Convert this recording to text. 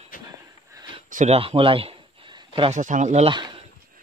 Sudah mulai terasa sangat lelah.